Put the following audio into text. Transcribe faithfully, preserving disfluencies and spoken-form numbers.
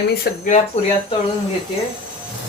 मी सगळ्या पुऱ्या तळून घेते.